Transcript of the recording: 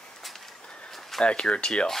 Acura TL.